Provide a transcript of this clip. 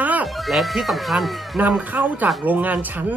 าก และที่สำคัญนำเข้าจากโรงงานชั้น